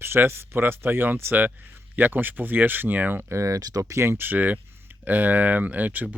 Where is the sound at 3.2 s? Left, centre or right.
Right.